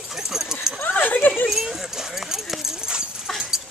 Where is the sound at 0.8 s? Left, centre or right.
Left.